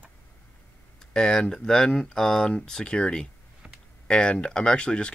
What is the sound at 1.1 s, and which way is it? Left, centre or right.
Speech, centre.